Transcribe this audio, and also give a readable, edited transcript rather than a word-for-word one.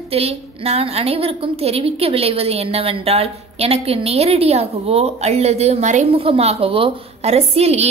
நான் அனைவருக்கும் தெரிவிக்க விளைவது என்னவென்றால், எனக்கு நேரடியாகவோ அல்லது மறைமுகமாகவோ அரசியல்.